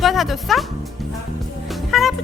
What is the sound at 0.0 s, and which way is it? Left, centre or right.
Speech, centre.